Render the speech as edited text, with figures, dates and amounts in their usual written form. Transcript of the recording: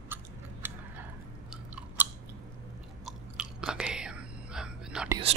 Okay, I'm not used.